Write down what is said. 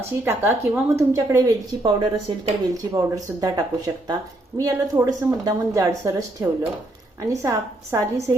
अशी टाका किंवा मग तुमच्याकडे वेलची पावडर असेल तर वेलची पावडरसुद्धा टाकू शकता. मी याला थोडंसं मुद्दामून जाडसरच ठेवलं आणि सालीसहित.